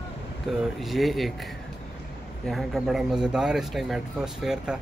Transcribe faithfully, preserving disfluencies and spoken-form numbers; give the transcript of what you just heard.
तो ये एक यहाँ का बड़ा मज़ेदार इस टाइम एटमॉस्फेयर था।